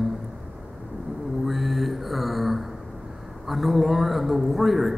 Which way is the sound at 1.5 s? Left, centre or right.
Centre.